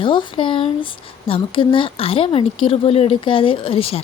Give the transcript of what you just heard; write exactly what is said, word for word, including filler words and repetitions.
Hello friends, നമുക്കിന്ന് അരമണിക്കൂർ പോലും എടുക്കാതെ ഒരു.